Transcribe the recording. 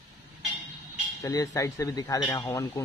चलिए साइड से भी दिखा दे रहे हैं हवन कुंड।